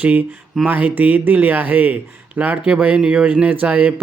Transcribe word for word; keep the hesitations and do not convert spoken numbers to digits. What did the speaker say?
माहिती दिली आहे. लाडकी बहीण योजनेचा.